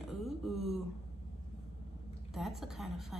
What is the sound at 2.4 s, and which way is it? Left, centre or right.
Speech, centre.